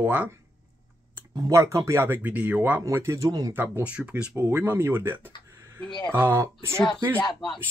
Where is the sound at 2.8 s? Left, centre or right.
Right.